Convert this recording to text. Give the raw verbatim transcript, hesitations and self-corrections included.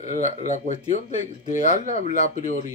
La, la cuestión de, de dar la, la prioridad.